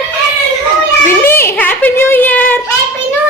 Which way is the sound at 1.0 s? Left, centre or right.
Left.